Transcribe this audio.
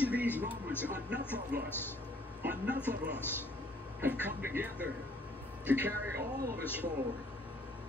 These moments, enough of us have come together to carry all of us forward.